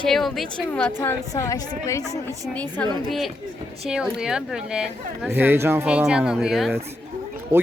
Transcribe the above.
Şey olduğu için, vatan savaştıkları için içinde insanın bir şey oluyor böyle nasıl Heyecan falan oluyor, heyecan oluyor. Evet. O.